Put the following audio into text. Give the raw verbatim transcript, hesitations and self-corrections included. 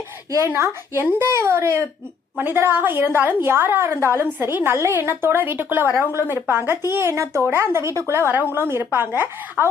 ஏன்னா எந்த ஒரு மனிதராக இருந்தாலும் யாரா இருந்தாலும் சரி, நல்ல எண்ணத்தோட வீட்டுக்குள்ள வரவங்களும் இருப்பாங்க, தீய எண்ணத்தோட அந்த வீட்டுக்குள்ள வரவங்களும் இருப்பாங்க.